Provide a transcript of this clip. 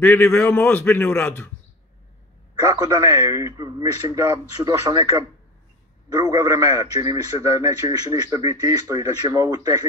Bili veoma ozbiljni u radu. Kako da ne, mislim da su došla neka druga vremena. Čini mi se da neće više ništa biti isto i da ćemo ovu tehniku